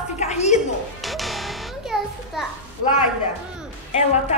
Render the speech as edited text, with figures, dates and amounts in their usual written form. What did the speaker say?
Fica rindo. Eu não quero escutar. Laira, ela tá